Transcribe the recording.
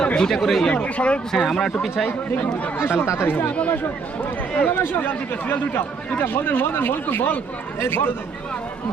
দুইটা করে ইয়ে। হ্যাঁ, আমরা একটু পিছাই, তাহলে তাড়াতাড়ি হবে। বল।